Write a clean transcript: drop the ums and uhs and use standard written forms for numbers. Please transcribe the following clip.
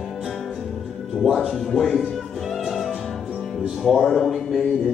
To watch his weight, but his heart only made it.